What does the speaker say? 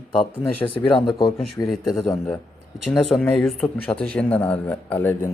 Tatlı neşesi bir anda korkunç bir hiddete döndü. İçinde sönmeye yüz tutmuş ateş yeniden alevlendi.